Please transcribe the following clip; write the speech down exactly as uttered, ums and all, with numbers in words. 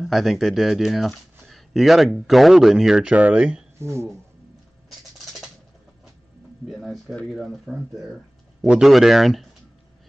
I think they did, yeah. You got a gold in here, Charlie. Ooh. Be a nice guy to get on the front there. We'll do it, Aaron.